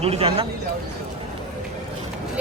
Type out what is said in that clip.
जोडी त्यांना.